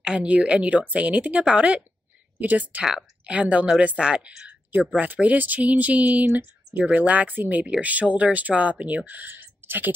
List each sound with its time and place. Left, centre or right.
0.0 s speech: centre
2.3 s speech: right; by 4.5 s centre
4.9 s speech: right